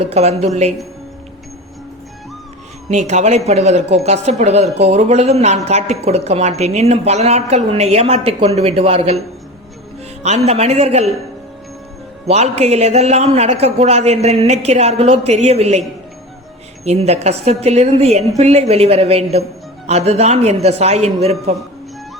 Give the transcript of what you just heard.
கொடுக்க வந்துள்ளேன். நீ கவலைப்படுவதற்கோ கஷ்டப்படுவதற்கோ ஒருபொழுதும் நான் காட்டிக் கொடுக்க மாட்டேன். இன்னும் பல நாட்கள் உன்னை ஏமாற்றிக் கொண்டு விடுவார்கள். அந்த மனிதர்கள் வாழ்க்கையில் எதெல்லாம் நடக்கக்கூடாது என்று நினைக்கிறார்களோ தெரியவில்லை. இந்த கஷ்டத்திலிருந்து என் பிள்ளை வெளிவர வேண்டும். அதுதான் இந்த சாயின் விருப்பம்.